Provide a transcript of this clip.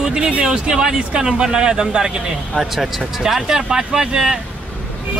उतनी थे, उसके बाद इसका नंबर लगा है दमदार के लिए। अच्छा। 4 4 5 5।